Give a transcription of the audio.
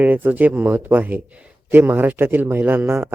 योजनेचं जे महत्त्व आहे ते महाराष्ट्रातील महिलांना.